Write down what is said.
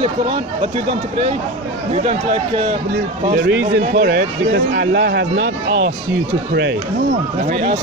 Quran, but you don't pray. You don't like. The reason for it, because Allah has not asked you to pray. No, that's what he